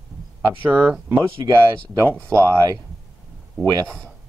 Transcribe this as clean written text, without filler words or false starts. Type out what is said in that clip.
I'm sure most of you guys don't fly with